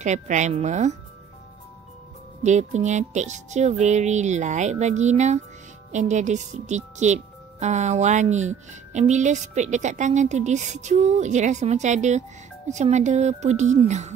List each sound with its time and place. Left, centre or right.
0.0 s a woman's voice: right
2.4 s a woman's voice: right